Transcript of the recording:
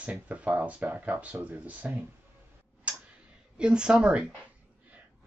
Sync the files back up so they're the same. In summary,